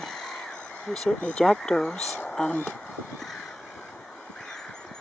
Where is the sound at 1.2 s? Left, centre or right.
Left.